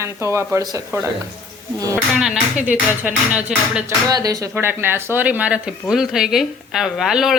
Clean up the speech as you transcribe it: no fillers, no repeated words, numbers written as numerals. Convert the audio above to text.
ધોવા પડશે થોડાક. વટાણા નાખી દીધા છે અને એને હજી આપણે ચડવા દઈશું થોડાકને. આ સોરી, મારાથી ભૂલ થઈ ગઈ. આ વાલોળ.